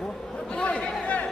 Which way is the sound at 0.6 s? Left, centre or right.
Left.